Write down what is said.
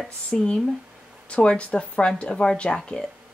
Seam towards the front of our jacket.